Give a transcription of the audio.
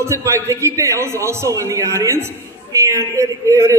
By Vicki Bales, also in the audience, and it